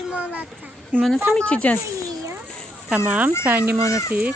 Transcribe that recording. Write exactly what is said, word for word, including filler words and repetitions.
Limonata. Limonata mı içeceksin? Tamam, sen limonatayı.